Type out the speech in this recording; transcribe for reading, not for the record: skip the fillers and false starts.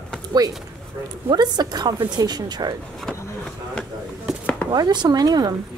Wait, what is the confrontation chart? Why are there so many of them?